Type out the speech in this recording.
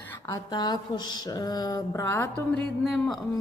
А також братом рідним.